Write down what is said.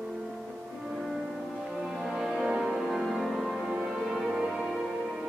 (no speech)